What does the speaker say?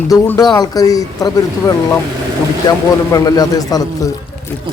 എന്തുകൊണ്ട് ആൾക്കാർ ഇത്ര പെരുത്ത് വെള്ളം കുടിക്കാൻ പോലും വെള്ളമില്ലാത്ത ഈ സ്ഥലത്ത്?